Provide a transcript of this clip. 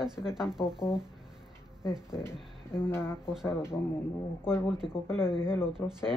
Así que tampoco es una cosa del otro mundo. Busco el bultico que le dije, el otro C.